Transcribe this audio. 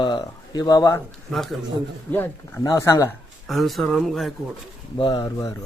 हे बाबा, नाव सांगा. हंसाराम गायकवाड. बर बर.